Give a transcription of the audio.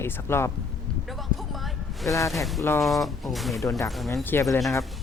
อีกสักรอบ เวลาแท็กรอ โอ้เมโดนดักงั้นเคลียร์ไปเลยนะครับ